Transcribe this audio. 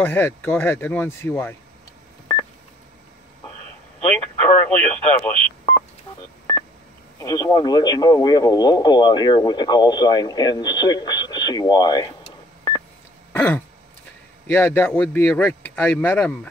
Ahead, go ahead, N1CY. Link currently established. Just wanted to let you know we have a local out here with the call sign N6CY. Yeah, that would be Rick. I met him.